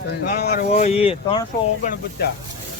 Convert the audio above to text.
ત્રણ વાર હોય એ 349.